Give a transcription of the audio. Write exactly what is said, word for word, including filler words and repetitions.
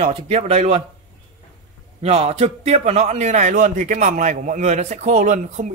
Nhỏ trực tiếp vào đây luôn. Nhỏ trực tiếp vào nõn như này luôn thì cái mầm này của mọi người nó sẽ khô luôn, không bị.